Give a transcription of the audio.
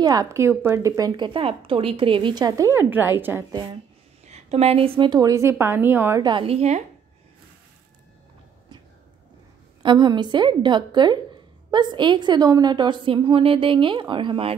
ये आपके ऊपर डिपेंड करता है, आप थोड़ी ग्रेवी चाहते हैं या ड्राई चाहते हैं। तो मैंने इसमें थोड़ी सी पानी और डाली है। अब हम इसे ढककर बस 1 से 2 मिनट और सिम होने देंगे और हमारी।